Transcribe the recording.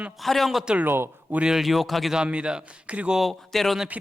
화려한 것들로 우리를 유혹하기도 합니다. 그리고 때로는